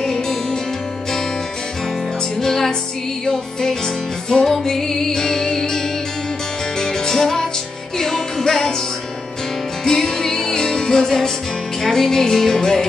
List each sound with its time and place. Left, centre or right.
2.4 s music: centre
4.3 s music: centre
6.8 s music: centre
9.8 s music: centre